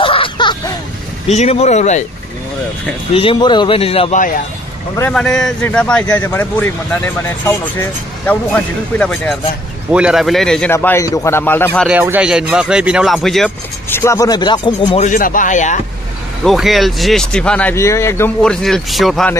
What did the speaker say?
बेजोंनो बरायहरबाय, बेजों बरायहरबाय नै जोंना बाहाया। ओमफ्राय माने जों दा बाहायजों माने बरिं मोननानै माने टाउनावसो दाउ दखानसो फैलाबायदों आरो ना। बयलारा बेलाय नै जोंना बाहायनि दखाना मालदांफारायाव, जाय जाय नुवाखै बेनाव लांफैजोब। सिख्लाफोरनो बिराद खम खम हरो जोंना बाहाया। लकेल GST फाना बियो, एकदम अरिजिनेल पियर फानो।